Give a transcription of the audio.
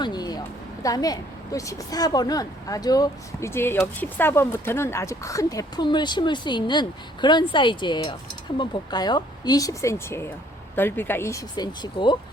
원이에요. 그 다음에 또 14번은 아주 이제 여기 14번부터는 아주 큰 대품을 심을 수 있는 그런 사이즈예요. 한번 볼까요? 20cm예요. 넓이가 20cm고.